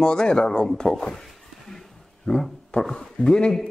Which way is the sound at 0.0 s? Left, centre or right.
Left.